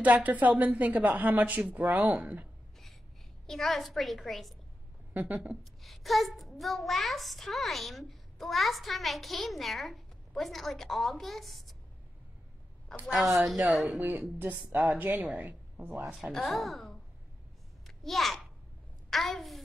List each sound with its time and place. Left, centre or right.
0.0 s a woman's voice: centre
3.4 s a child's voice: centre
5.1 s a woman's voice: centre
5.6 s a child's voice: centre
13.0 s a child's voice: centre
13.9 s a woman's voice: centre
16.3 s speech: centre
17.8 s a sound: centre
19.0 s a child's voice: centre